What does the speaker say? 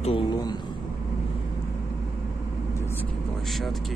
Тулун. Детские площадки.